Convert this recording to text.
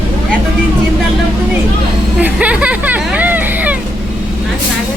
এতদিন চিন্তার লোক তুমি।